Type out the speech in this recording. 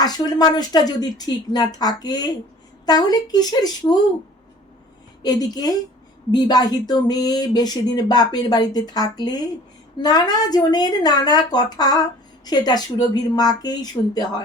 আসল মানুষটা যদি ঠিক না থাকে তাহলে কিসের সুখ? এদিকে বিবাহিত মেয়ে বেশি দিন বাপের বাড়িতে থাকলে নানা জনের নানা কথা, সেটা সুরভির মাকেই শুনতে হয়।